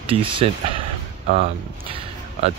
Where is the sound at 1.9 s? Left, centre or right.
Centre.